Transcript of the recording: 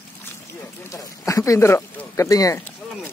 Iya, pinter. Pinter kok ketingnya.